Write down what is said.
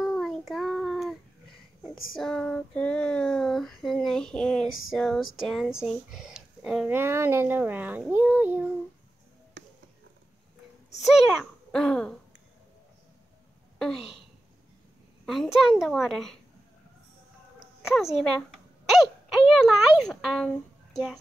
Oh my god. It's so cool. And I hear souls dancing around and around. You. Sweetie Belle. Oh. And down the water. Come, Sweetie Belle. Hey, are you alive? Yes.